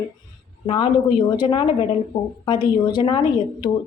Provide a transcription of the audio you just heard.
4 యోజనాల వెడల్పు, 10 యోజనాల ఎత్తు.